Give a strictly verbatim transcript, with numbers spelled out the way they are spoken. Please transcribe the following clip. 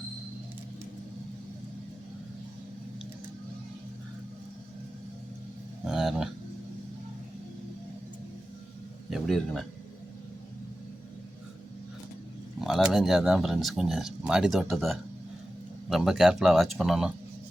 பாருங்க எப்படி இருக்குண்ணே. மழை பெஞ்சாதான் ஃப்ரெண்ட்ஸ் கொஞ்சம் மாடி தோட்டத்தை ரொம்ப கேர்ஃபுல்லாக வாட்ச் பண்ணணும்.